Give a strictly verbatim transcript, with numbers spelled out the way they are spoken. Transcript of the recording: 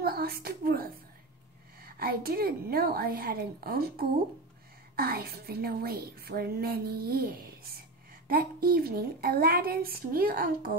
Lost brother. I didn't know I had an uncle. I've been away for many years. That evening, Aladdin's new uncle.